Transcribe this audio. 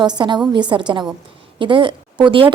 ശ്വസനവും വിസർജനവും. ഇത് പുതിയ.